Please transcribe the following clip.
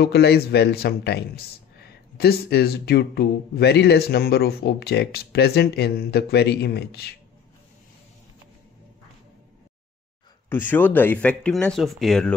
Localize well sometimes. This is due to very less number of objects present in the query image. To show the effectiveness of AirLo